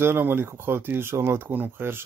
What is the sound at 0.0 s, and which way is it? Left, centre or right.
Speech, right.